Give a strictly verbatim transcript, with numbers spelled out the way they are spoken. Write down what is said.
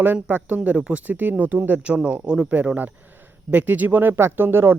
বলেন, প্রাক্তনদের উপস্থিতি নতুনদের জন্য অনুপ্রেরণার। ব্যক্তিজীবনে প্রাক্তনদের।